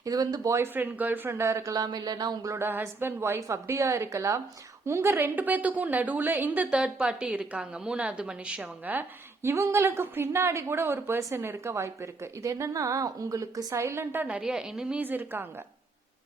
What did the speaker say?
இது வந்து பாய் friend girl ஃப்ரெண்டா இருக்கலாம், இல்லைன்னா உங்களோட ஹஸ்பண்ட் ஒய்ஃப் அப்படியா இருக்கலாம். உங்க ரெண்டு பேத்துக்கும் நடுவுல இந்த தேர்ட் பார்ட்டி இருக்காங்க, மூணாவது மனுஷவங்க. இவங்களுக்கு பின்னாடி கூட ஒரு பர்சன் இருக்க வாய்ப்பு இருக்கு. இது என்னன்னா உங்களுக்கு சைலண்டா நிறைய எனிமீஸ் இருக்காங்க.